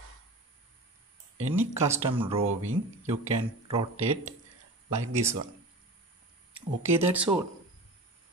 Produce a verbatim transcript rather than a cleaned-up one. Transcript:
Any custom drawing you can rotate like this one. Okay, that's all.